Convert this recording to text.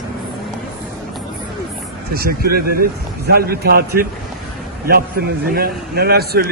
Teşekkür ederiz. Güzel bir tatil yaptınız yine. Neler söylüyorsunuz?